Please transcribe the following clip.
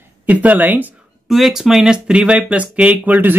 If the lines 2x minus 3y plus k equal to